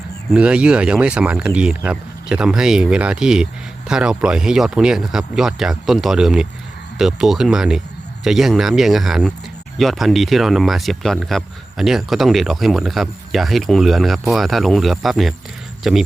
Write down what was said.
เนื้อเยื่อยังไม่สมานกันดีนะครับ จะทำให้เวลาที่ถ้าเราปล่อยให้ยอดพวกนี้นะครับ ยอดจากต้นตอเดิมนี่เติบโตขึ้นมาเนี่ยจะแย่งน้ำแย่งอาหาร ยอดพันธุ์ดีที่เรานำมาเสียบยอดนะครับ อันนี้ก็ต้องเด็ดออกให้หมดนะครับ อย่าให้หลงเหลือนะครับ เพราะว่าถ้าหลงเหลือปั๊บเนี่ยจะมี